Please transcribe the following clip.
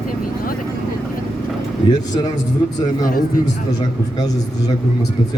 Jeszcze raz wrócę na ubiór strażaków. Każdy z strażaków ma specjalny.